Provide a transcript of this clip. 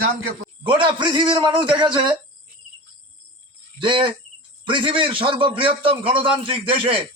গোটা পৃথিবীর মানুষ দেখেছে যে পৃথিবীর সর্ববৃহত্তম গণতান্ত্রিক দেশে।